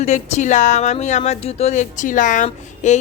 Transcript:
দেখছিলাম, আমি আমার জুতো দেখছিলাম। এই।